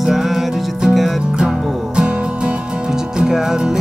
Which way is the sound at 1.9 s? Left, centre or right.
Centre.